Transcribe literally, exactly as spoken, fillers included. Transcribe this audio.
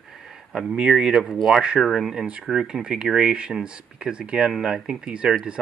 a myriad of washer and, and screw configurations, because again, I think these are designed.